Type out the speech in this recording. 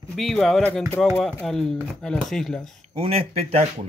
Viva ahora que entró agua a las islas. Un espectáculo.